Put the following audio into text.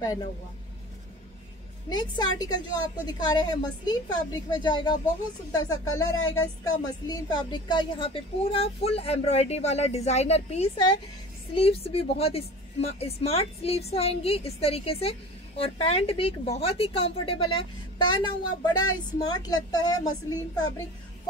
पहना हुआ। Next article जो आपको दिखा रहे हैं मसलिन फैब्रिक में जाएगा। बहुत सुंदर सा कलर आएगा इसका मसलिन फैब्रिक का। यहाँ पे पूरा फुल एम्ब्रॉयडरी वाला डिजाइनर पीस है। स्लीव्स भी बहुत स्मार्ट स्लीव्स आएंगी इस तरीके से, और पैंट भी बहुत ही कंफर्टेबल है, पहना हुआ बड़ा स्मार्ट लगता है। Muslin fabric.